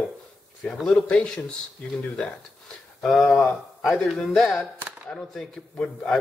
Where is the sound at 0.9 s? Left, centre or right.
Centre.